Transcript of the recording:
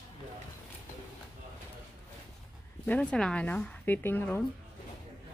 Meron silang ano, fitting room.